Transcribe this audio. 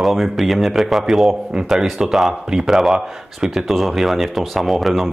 Veľmi príjemne prekvapilo, takisto tá príprava, respektíve to zohrievanie v tom samoohrevnom.